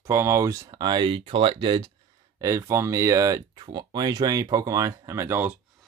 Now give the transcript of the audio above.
Promos I collected from the 2020 Pokemon at McDonald's.